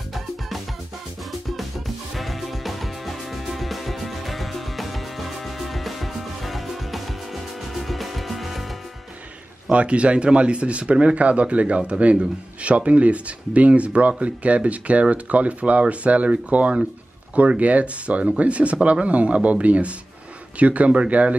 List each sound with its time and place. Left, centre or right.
2.1 s music: centre
9.7 s a man's voice: right